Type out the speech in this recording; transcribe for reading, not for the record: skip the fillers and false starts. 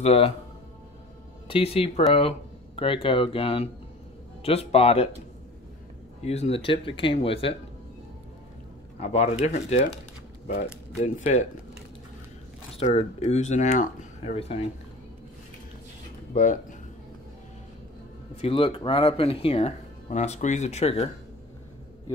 The TC Pro Graco gun, just bought it using the tip that came with it. I bought a different tip, but didn't fit. Started oozing out everything. But if you look right up in here, when I squeeze the trigger,